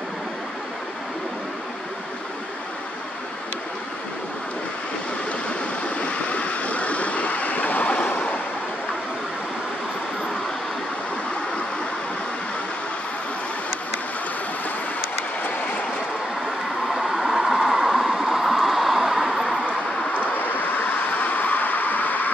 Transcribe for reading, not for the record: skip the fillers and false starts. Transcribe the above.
(no speech)